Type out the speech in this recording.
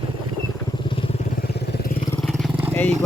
এই।